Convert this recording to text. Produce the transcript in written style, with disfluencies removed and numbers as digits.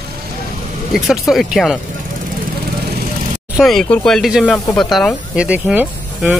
6198। दोस्तों एक और क्वालिटी जो मैं आपको बता रहा हूँ, ये देखेंगे।